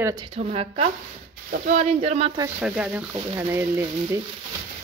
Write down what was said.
تحتهم هكا. صافي غادي ندير مطيشه كاع، غادي نخويها هنايا اللي عندي.